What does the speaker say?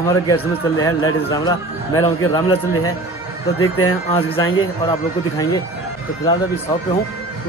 हमारे गैस में चल रहा है लेडीज रामलीला, महिलाओं की रामलीला चल रही है। तो देखते हैं, आज भी जाएंगे और आप लोग को दिखाएंगे। तो फिलहाल अभी शॉप पे हूँ।